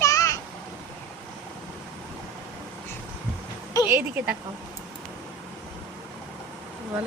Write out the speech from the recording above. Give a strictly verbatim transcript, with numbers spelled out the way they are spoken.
এইদিকে তাকাও। বলো।